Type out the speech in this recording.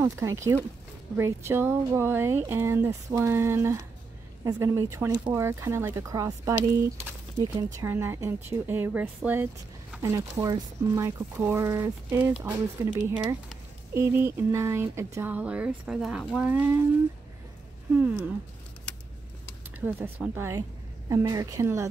One's kind of cute. Rachel Roy, and this one is going to be 24, kind of like a crossbody. You can turn that into a wristlet. And of course, Michael Kors is always going to be here. $89 for that one. Who is this one by? American Leather.